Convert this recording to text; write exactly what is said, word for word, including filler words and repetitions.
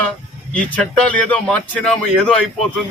ఈ చట్టాలు ఏదో మార్చినాము, ఏదో అయిపోతుంది.